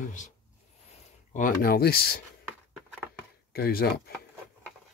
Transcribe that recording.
Alright, now this goes up.